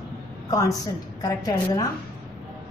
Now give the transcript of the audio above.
Constant. கரெக்டாக எழுதலாம்.